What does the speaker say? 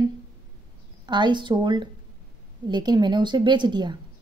I sold, लेकिन मैंने उसे बेच दिया।